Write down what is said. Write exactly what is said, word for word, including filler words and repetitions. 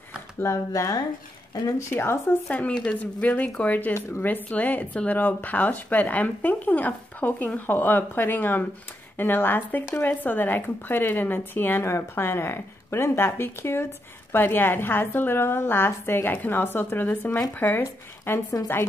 Love that. And then she also sent me this really gorgeous wristlet. It's a little pouch, but I'm thinking of poking hole, uh, putting um an elastic through it so that I can put it in a T N or a planner. Wouldn't that be cute? But yeah, it has a little elastic. I can also throw this in my purse. And since I